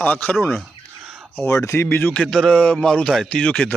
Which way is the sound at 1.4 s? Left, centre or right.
Left.